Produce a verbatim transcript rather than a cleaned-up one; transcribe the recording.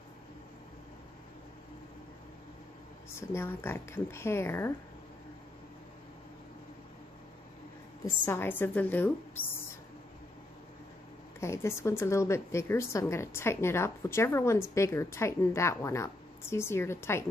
So now I've got to compare the size of the loops. Okay, this one's a little bit bigger, so I'm going to tighten it up. Whichever one's bigger, tighten that one up. It's easier to tighten.